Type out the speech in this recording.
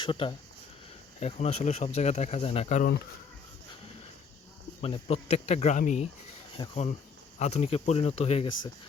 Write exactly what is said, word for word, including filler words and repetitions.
দৃশ্যটা এখন আসলে সব জায়গায় দেখা যায় না, কারণ মানে প্রত্যেকটা গ্রামই এখন আধুনিকে পরিণত হয়ে গেছে।